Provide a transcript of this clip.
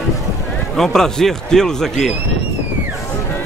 É um prazer tê-los aqui.